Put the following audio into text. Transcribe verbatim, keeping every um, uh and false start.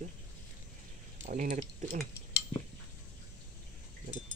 Oh, ni kena ketuk ni. Kena ketuk.